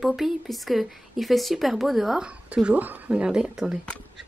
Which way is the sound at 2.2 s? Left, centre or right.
Right.